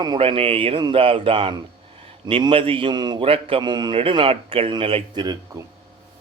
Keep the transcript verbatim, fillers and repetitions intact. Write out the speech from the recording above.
உடனே இருந்தால்தான் நிம்மதியும் உறக்கமும் நெடுநாட்கள் நிலைத்திருக்கும்.